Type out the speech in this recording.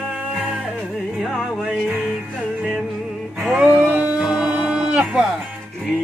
Ya wai kalem. Oh, apa?